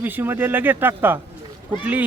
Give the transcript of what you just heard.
मध्ये लगेच टाकता. कुठली.